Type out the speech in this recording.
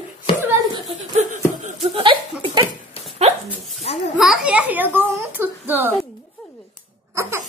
Bak Yahya kolumu tuttu.